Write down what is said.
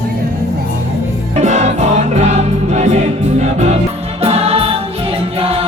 มาฟ้อนรำมาเล่นระบำ